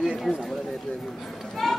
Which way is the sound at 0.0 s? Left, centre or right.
Centre.